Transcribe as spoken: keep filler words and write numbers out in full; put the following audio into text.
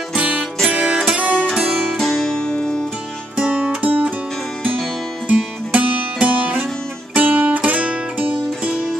(no speech)